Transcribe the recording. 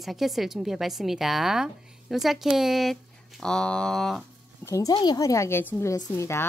자켓을 준비해 봤습니다. 이 자켓 굉장히 화려하게 준비를 했습니다.